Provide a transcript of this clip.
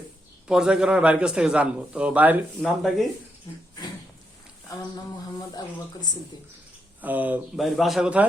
পর্যায়ক্রমে ভাইয়ের কাছ থেকে জানবো। তো ভাইয়ের নামটা কি? আমার নাম মোহাম্মদ আবু বকর সিদ্দিক। ভাইয়ের বাসা কোথায়?